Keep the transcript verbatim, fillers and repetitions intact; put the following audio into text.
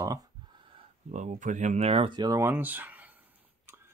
Off. But we'll put him there with the other ones.